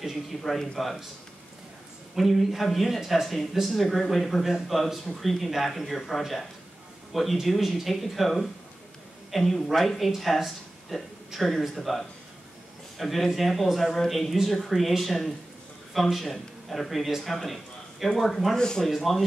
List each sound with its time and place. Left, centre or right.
0.0 s speech: centre
2.1 s speech: centre
18.6 s speech: centre
18.9 s speech: centre